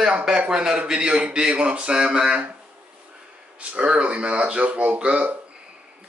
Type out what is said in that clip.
I'm back with another video, you dig what I'm saying, man? It's early, man. I just woke up.